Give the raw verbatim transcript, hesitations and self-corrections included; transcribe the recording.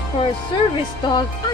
For a service dog, I